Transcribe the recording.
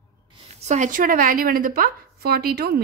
So ஹெச்சோட value என்னதுப்பா? 42.